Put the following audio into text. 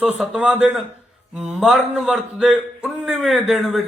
107واں دن، مرن ورت دے 19ویں دن وچ۔